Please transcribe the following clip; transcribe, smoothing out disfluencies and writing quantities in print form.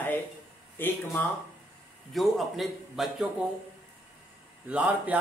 है एक माँ जो अपने बच्चों को लाड़ प्यार।